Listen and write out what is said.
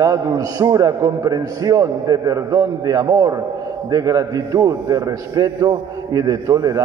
Dulzura, comprensión, de perdón, de amor, de gratitud, de respeto y de tolerancia.